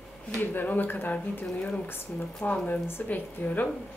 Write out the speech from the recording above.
1'den 10'a kadar videonun yorum kısmında puanlarınızı bekliyorum.